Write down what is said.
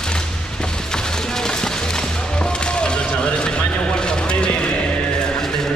Los luchadores de Maño Conceden antes.